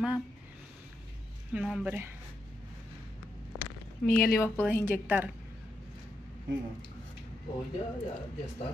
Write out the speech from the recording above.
No, hombre. Miguel, y vos podés inyectar. Oh, ya está.